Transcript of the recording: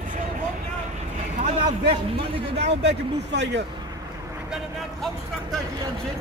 Ga nou weg, man. Ik ben nou een beetje moe van je. Ik ben er nou gewoon strak tegen je aan het zitten.